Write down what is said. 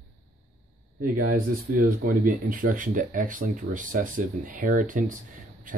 Hey guys, this video is going to be an introduction to X-linked recessive inheritance, which